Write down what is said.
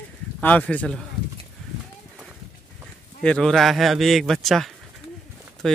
आओ फिर चलो। ये रो रहा है अभी एक बच्चा। तो।